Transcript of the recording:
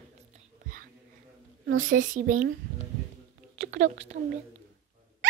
No sé si ven. Yo creo que están viendo.